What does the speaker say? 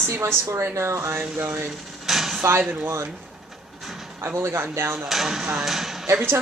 See my score right now, I am going 5-1. I've only gotten down that one time. Every time.